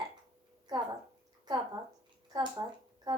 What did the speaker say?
Kapat, kapat, kapat, kapat.